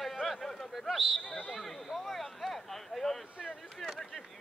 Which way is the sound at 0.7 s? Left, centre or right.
Centre.